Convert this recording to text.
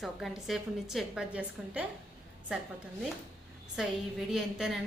So గంట సేపు నుంచి హెడ్ బాత్ చేసుకుంటే సరిపోతుంది. సో ఈ వీడియో ఇంతేనండి.